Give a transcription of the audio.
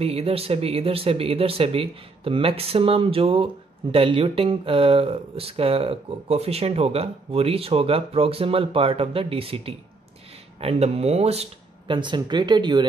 इधर से भी, इधर से भी, इधर से भी, तो मैक्सिमम जो डाइल्यूटिंग उसका कोफिशिएंट होगा वो रीच होगा proximal part of the DCT, and the most concentrated urine।